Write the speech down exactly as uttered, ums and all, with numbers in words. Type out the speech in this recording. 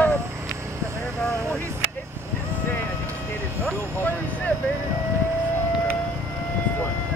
Well, he's it did say, I think it stated Will Hubbard. What?